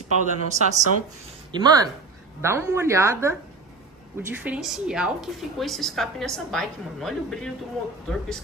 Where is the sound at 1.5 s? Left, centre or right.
Centre.